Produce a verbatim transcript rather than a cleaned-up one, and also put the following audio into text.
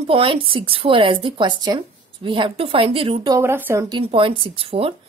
point six four as the question. So we have to find the root over of seventeen point six four.